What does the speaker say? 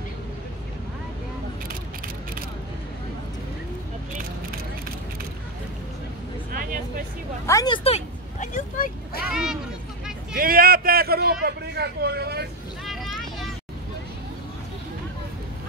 Аня, спасибо. Аня, стой! Аня, стой! Девятая группа приготовилась.